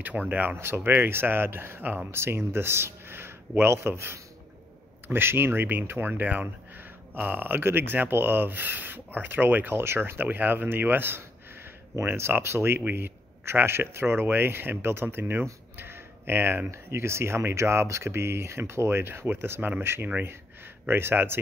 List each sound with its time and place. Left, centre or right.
0.0 s speech: right
0.6 s speech: right
20.2 s a sound: right
20.9 s speech: right